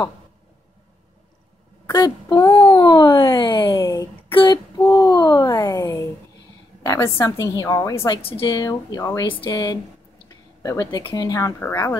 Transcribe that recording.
Good boy. Good boy. That was something he always liked to do. He always did. But with the Coonhound paralysis,